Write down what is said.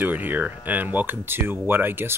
Stewart here, and welcome to what I guess